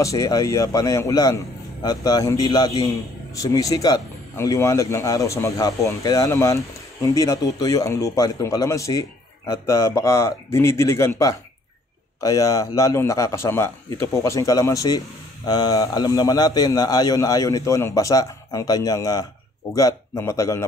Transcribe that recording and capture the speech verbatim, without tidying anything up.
Kasi ay uh, panay ang ulan at uh, hindi laging sumisikat ang liwanag ng araw sa maghapon. Kaya naman hindi natutuyo ang lupa nitong kalamansi at uh, baka dinidiligan pa. Kaya lalong nakakasama. Ito po kasing kalamansi, uh, alam naman natin na ayaw na ayaw nito ng basa ang kanyang uh, ugat ng matagal na.